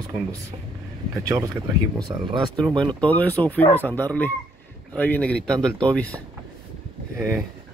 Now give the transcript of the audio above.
Con los cachorros que trajimos al rastro. Bueno, todo eso fuimos a andarle. Ahí viene gritando el Tobis.